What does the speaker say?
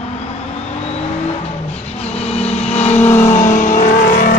(no speech)